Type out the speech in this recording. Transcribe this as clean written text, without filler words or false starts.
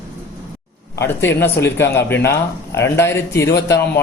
அடுத்து என்ன சொல்லியிருக்காங்க அப்படின்னா, 2026ஆம்.